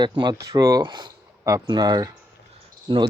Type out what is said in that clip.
একমাত্র আপনার নদী।